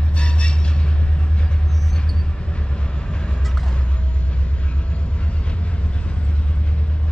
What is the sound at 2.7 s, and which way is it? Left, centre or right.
Vehicle, left.